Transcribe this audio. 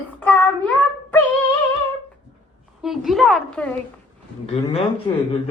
Come here, babe. Ya gül artık. Gülmüyorum ki. Güldüm.